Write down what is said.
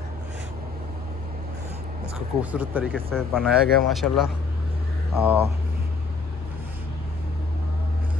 इसको खूबसूरत तरीके से बनाया गया माशाल्लाह।